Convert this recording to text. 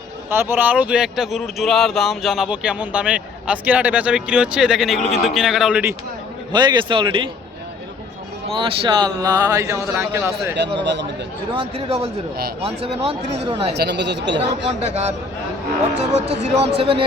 তারপর আরো দু একটা গরুর জোড়ার দাম জানাবো, কেমন দামে আজকের হাটে বেচা বিক্রি হচ্ছে। দেখেন, এগুলো কিন্তু কেনাকাটা অলরেডি হয়ে গেছে অলরেডি। মাশাআল্লাহ, এই যে আমাদের আঙ্কেল আছে। 01300171309। আচ্ছা, নম্বর যোগাযোগ করলাম। কন্ট্যাক্ট আর হোয়াটসঅ্যাপ হচ্ছে 017।